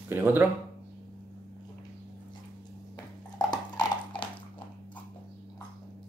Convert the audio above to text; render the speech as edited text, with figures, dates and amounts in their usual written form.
¿Querés otro?